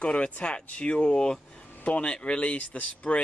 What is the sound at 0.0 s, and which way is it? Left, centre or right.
Speech, left.